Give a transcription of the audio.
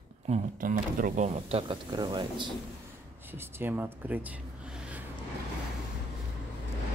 Вот она по-другому так открывается. Система открытия.